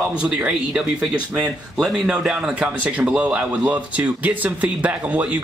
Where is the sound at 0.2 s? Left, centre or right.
Centre.